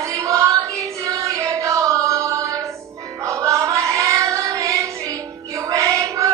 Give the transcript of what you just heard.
We walk into your doors, Obama Elementary, you reign.